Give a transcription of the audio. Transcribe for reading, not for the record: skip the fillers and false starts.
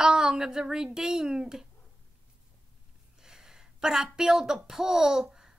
Song of the redeemed. But I feel the pull.